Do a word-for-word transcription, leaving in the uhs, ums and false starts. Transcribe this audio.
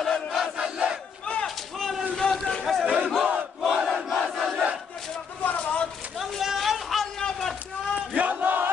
الموت ولا المذلة. يلا ارحل يا بشار، يلا.